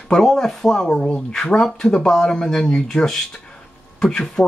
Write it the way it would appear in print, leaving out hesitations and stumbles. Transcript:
But all that flour will drop to the bottom, and then you just put your fork.